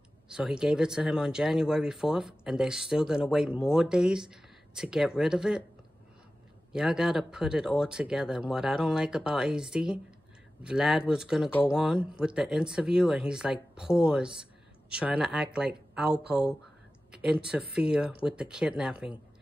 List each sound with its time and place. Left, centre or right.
0.3 s speech: centre
6.7 s speech: centre